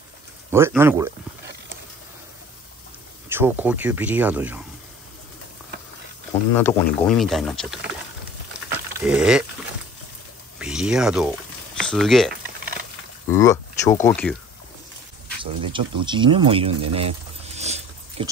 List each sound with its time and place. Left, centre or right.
0.5 s speech: centre
3.3 s speech: centre
6.5 s speech: centre
9.0 s speech: centre
10.6 s speech: centre
13.3 s speech: centre
15.4 s speech: centre
16.9 s a sound: centre